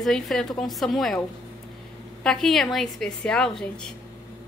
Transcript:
Eu enfrento com Samuel. Pra quem é mãe especial, gente,